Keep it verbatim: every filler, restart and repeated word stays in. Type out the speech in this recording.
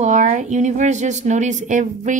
are. Universe just notice every.